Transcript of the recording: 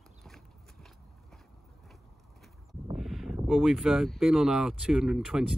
Well, we've been on our 220